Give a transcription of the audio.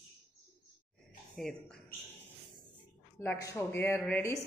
ये देखो लक्ष्य हो गया रेडी।